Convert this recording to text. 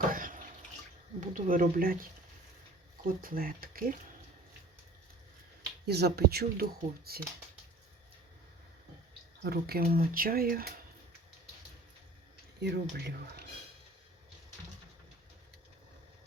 Буду виробляти котлетки і запечу в духовці. Руки вмочаю і роблю.